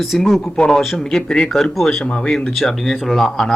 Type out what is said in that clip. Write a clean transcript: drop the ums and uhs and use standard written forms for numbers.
சிம்புவுக்கு போன வருஷம் மிகப்பெரிய கருப்பு வருஷமாவே இருந்துச்சு அப்படின்னே சொல்லலாம். ஆனா